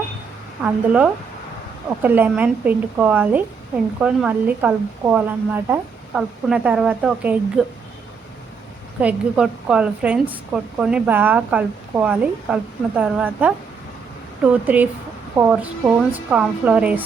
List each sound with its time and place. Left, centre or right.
0.6 s a woman's voice: centre
9.0 s a woman's voice: centre